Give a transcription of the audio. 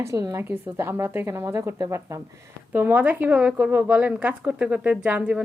আসলেন না কিছু, তো আমরা তো এখানে মজা করতে পারতাম। তো মজা কিভাবে করব বলেন, কাজ করতে করতে যান জীবন।